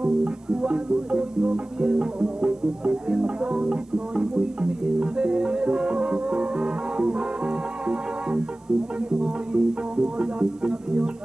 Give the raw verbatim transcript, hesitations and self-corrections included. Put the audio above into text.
Cuando yo quiero, entonces soy muy sincero. Soy como las gaviotas.